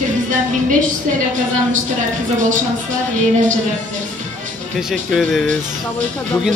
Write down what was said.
Bizden 1500 TL kazanmıştır. Herkese bol şanslar, iyi eğlenceler dileriz. Teşekkür ederiz. Bugün.